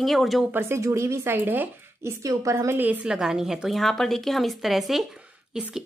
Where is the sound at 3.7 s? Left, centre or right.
Centre.